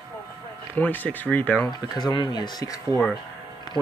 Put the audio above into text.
0.6 rebounds because I'm only a 6'4",